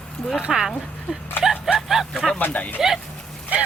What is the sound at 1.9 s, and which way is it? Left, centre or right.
Speech, centre.